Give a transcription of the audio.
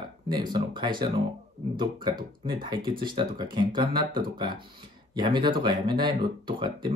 ね、その会社のどっかとね、対決したとか、喧嘩になったとか、辞めたとか辞めないのとかって、